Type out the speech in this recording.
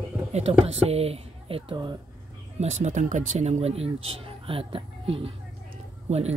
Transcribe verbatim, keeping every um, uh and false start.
Ito kasi, ito, mas matangkad siya ng one inch ata. Mm. one inch.